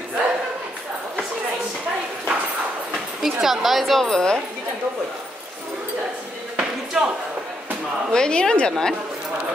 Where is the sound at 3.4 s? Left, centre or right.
Centre.